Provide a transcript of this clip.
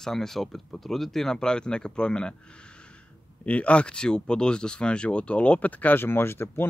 Sami se opet potruditi i napraviti neke promjene i akciju poduzeti u svojem životu. Ali opet kažem, možete puno